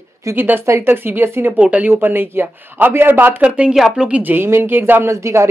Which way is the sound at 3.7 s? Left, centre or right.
Centre.